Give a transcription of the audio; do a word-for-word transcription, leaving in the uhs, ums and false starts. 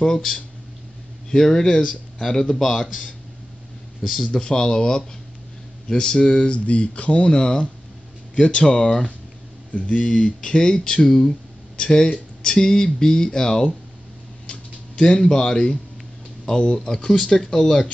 Folks, here it is out of the box. This is the follow-up. This is the Kona guitar, the K two T B L, thin body, acoustic electric.